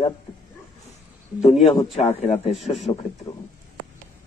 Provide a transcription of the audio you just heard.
দুনিয়া হচ্ছে আখিরাতের শস্য ক্ষেত্র।